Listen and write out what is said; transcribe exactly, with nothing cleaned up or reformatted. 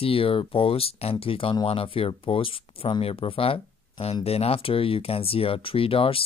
See your post and click on one of your posts from your profile, and then after you can see a three dots.